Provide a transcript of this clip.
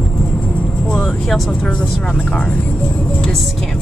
Well, he also throws us around the car. This can't